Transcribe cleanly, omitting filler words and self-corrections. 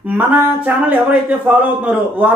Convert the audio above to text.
మన ఛానల్ ఎవరైతే ఫాలో అవుతున్నారో వారు.